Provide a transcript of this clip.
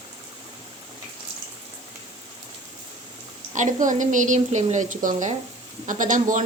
அடுப்பை வந்து மீடியம் ஃப்ளேமில் வச்சுக்கோங்க. அப்போ தான் போண்டா.